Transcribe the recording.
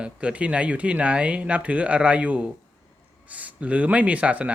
เกิดที่ไหนอยู่ที่ไหน นับถืออะไรอยู่ หรือไม่มีศาสนา